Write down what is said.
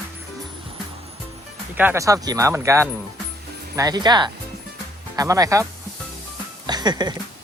พี่ก้าก็ชอบขี่ม้าเหมือนกัน ไหนพี่ก้า หันมาหน่อยครับ